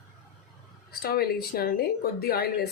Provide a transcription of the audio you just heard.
Stove వెలిగించినానండి. కొద్దిగా oil.